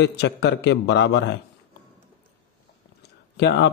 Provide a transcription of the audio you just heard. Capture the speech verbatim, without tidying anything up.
चक्कर के बराबर है। क्या आप।